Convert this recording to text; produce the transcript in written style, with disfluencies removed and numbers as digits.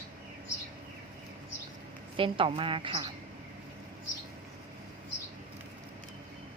เส้นต่อมาค่ะ